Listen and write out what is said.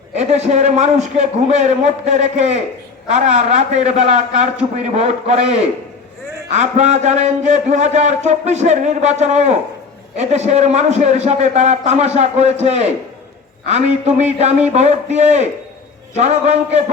এদেশের মানুষকে ঘুমের মধ্যে রেখে তারা রাতের বেলা কারচুপির ভোট করে। আপনারা জানেন যে 2024-এর নির্বাচনও এদেশের মানুষের সাথে তারা তামাশা করেছে। আমি তুমি ডামি ভোট দিয়ে জনগণকে।